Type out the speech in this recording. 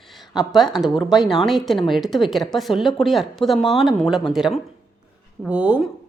அப்போ அந்த 1 ரூபாய் நாணயத்தை நம்ம எடுத்து வைக்கிறப்ப சொல்லக்கூடிய அற்புதமான மூல மந்திரம் ஓம்.